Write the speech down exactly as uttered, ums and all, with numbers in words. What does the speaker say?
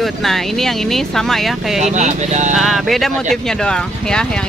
Nah, ini yang ini sama ya kayak sama, ini. Beda, uh, beda motifnya doang ya. Yang